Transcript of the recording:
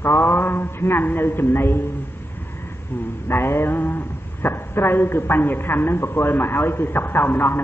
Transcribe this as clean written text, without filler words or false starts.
ក៏ឆ្ងាញ់នៅចំណីដែលសត្រូវគឺបញ្ញខណ្ឌនឹងបកលមកឲ្យ គឺសុខសោមនស្ស។